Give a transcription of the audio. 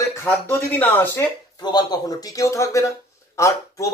খাদ্য যদি না আসে প্রবাল কখনো টিকেও থাকবে না। আর।